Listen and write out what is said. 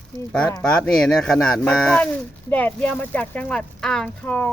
นี่ ปาดปาดนี่นะขนาดมา ปลาช่อนแดดเดียวมาจากจังหวัดอ่างทอง